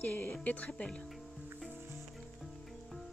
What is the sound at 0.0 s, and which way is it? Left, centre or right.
Speech, left.